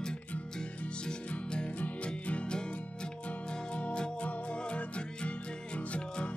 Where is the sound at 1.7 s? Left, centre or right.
Left.